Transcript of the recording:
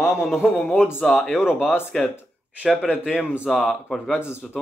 Imamo novo moč za Eurobasket, še pred tem za kvalifikacije za svetovno.